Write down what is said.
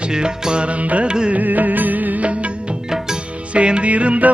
பறந்தது சேர்ந்திருந்த.